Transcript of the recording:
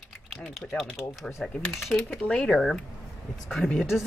I'm going to put down the gold for a sec. If you shake it later, it's going to be a disaster.